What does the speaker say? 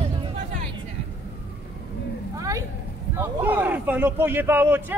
Uważajcie. Oj! Kurwa, no pojebało cię?